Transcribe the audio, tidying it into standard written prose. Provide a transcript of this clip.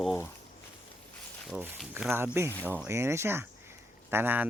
Oh. Oh, grabe. Oh, ayan na siya. Tanan.